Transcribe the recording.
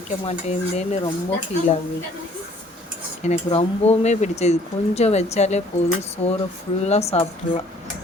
மாட்டேந்தேன்னு ரொம்ப ஃபீல் ஆகுது. எனக்கு ரொம்பவுமே பிடிச்சது. கொஞ்சம் வச்சாலே போதும், சோறை ஃபுல்லாக சாப்பிட்றலாம்.